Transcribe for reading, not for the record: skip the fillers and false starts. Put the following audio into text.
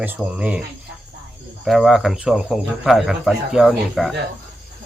ในช่วงนี้ แต่ว่าคันช่วงโค้งสุดท้ายคันฝันเกี่ยวนี่ก็